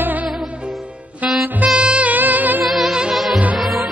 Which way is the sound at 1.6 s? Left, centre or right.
Centre.